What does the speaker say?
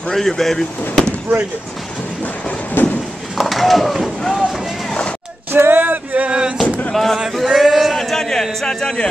Bring it, baby. Bring it. Champions, my friend. It's not done yet. It's not done yet.